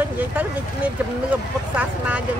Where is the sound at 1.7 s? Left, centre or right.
Centre.